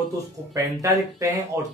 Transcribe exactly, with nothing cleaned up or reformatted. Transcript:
तो उसको पेंटा लिखते हैं और।